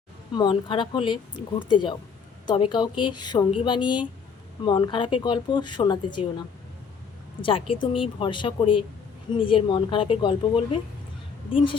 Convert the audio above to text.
মন খারাপ হলে ঘুরতে যাও, তবে কাউকে সঙ্গী বানিয়ে মন খারাপের গল্প শোনাতে চেও না। যাকে তুমি ভরসা করে নিজের মন খারাপের গল্প বলবে, দিন শেষে।